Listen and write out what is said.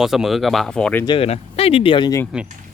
เสมอกระบะฟอร์ดเรนเจอร์นะ ได้นิดเดียวจริงๆนี่